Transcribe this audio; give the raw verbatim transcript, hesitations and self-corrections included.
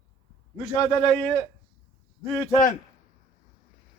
Mücadeleyi büyüten,